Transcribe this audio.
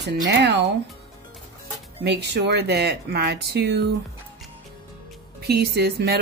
To now make sure that my two pieces,